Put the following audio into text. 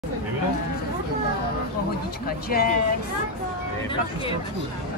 Pohodička jazz.